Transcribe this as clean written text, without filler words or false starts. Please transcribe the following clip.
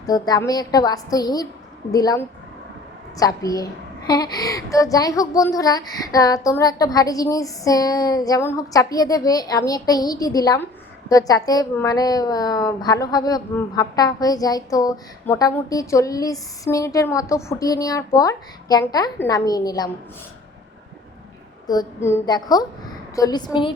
তো আমি একটা আস্ত ইট দিলাম চাপিয়ে। তো যাই হোক বন্ধুরা, তোমরা একটা ভারী জিনিস যেমন হোক চাপিয়ে দেবে, আমি একটা ইঁটই দিলাম, তো যাতে মানে ভালোভাবে ভাপটা হয়ে যায়। তো মোটামুটি 40 মিনিটের মতো ফুটিয়ে নেওয়ার পর ক্যাংটা নামিয়ে নিলাম। তো দেখো 40 মিনিট।